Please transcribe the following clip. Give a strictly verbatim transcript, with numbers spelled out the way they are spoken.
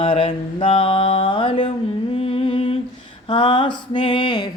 മറന്നാലും ആ സ്നേഹ.